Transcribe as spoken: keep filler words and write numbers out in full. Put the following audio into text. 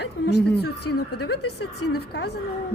Ви можете Мгм. цю ціну подивитися, ціни вказано.